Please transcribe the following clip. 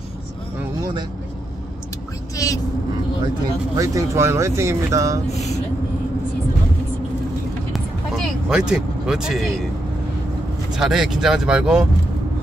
응, 응원해. 화이팅! 화이팅, 화이팅, 좋아요, 화이팅입니다. 화이팅! 화이팅! 그렇지. 잘해, 긴장하지 말고.